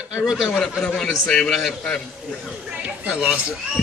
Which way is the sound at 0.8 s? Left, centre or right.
Centre.